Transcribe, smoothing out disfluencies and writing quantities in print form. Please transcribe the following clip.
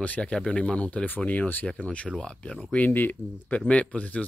Sia che abbiano in mano un telefonino sia che non ce lo abbiano. Quindi per me potete